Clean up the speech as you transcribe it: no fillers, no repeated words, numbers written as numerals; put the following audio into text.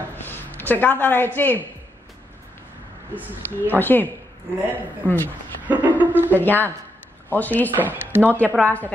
Ξεκάθαρα, έτσι. Ησυχία. Όχι. Ναι. Παιδιά, όσοι είστε νότια προάστια.